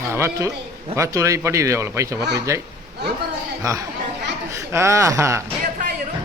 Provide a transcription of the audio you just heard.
હા, વસ્તુ વસ્તુ રહી પડી રહે, ઓલો પૈસા વપરી જાય. હા હા હા.